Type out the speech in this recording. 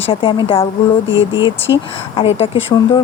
সাথে আমি ডালগুলো দিয়ে দিয়েছি আর এটাকে সুন্দর।